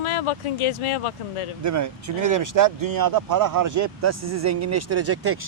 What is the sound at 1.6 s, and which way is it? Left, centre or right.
Speech, right.